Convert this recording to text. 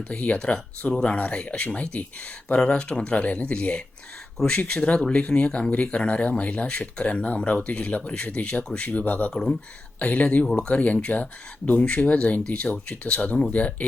ही यात्रा सुरू राहणार आहे, अशी माहिती परराष्ट्र मंत्रालयाने दिली आहे. कृषी क्षेत्रात उल्लेखनीय कामगिरी करणाऱ्या महिला शेतकऱ्यांना अमरावती जिल्हा परिषदेच्या कृषी विभागाकडून अहिल्यादेवी होळकर यांच्या 200व्या जयंतीचे औचित्य साधून उद्या.